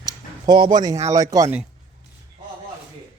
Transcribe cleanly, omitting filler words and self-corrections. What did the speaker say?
พอบ่นี่500ก้อนนี่ พ่อลูกพี่